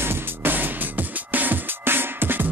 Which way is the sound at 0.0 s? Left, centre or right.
Right.